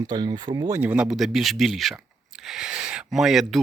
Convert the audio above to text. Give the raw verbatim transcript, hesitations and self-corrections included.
Горизонтальному формуванні вона буде більш біліша. Має дуже